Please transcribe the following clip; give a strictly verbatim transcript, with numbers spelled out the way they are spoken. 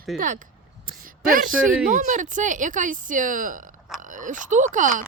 Ти. Так. Перша річ. Перший Номер — це якась е, штука.